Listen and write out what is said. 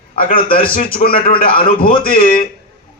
అక్కడ దర్శించుకున్నటువంటి అనుభూతి.